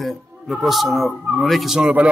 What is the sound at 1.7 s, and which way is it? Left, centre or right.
Speech, centre.